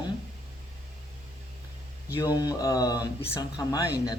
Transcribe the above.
Yung isang kamay na.